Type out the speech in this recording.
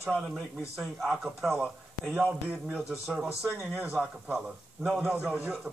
Trying to make me sing a cappella, and y'all did me a disservice. Well, singing is a cappella. No.